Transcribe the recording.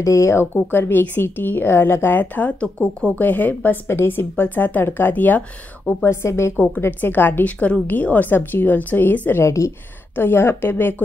मैंने कुकर में एक सीटी लगाया था तो कुक हो गए हैं। बस मैंने सिंपल सा तड़का दिया, ऊपर से मैं कोकोनट से गार्निश करूँगी और सब्जी also is ready. तो यहाँ पे मैं